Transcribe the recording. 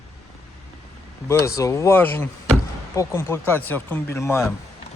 Без зауважень. По комплектації автомобіль має.